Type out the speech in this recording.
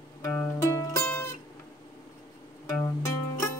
(no speech)